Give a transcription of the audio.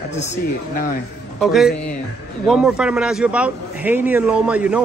I just see it 9. Okay. End, you know? One more fight I'm gonna ask you about. Haney and Loma. You know.